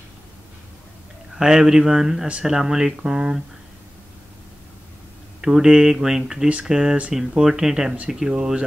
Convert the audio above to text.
Hi everyone, Assalamu alaikum. Today going to discuss important MCQs.